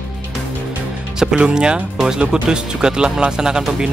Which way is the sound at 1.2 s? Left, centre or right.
Right.